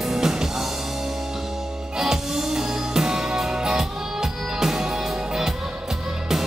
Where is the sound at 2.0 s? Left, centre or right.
Centre.